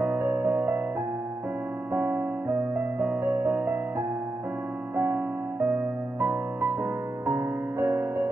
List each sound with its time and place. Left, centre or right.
0.0 s music: right
1.9 s music: right
2.4 s music: right
5.7 s music: right
6.8 s music: right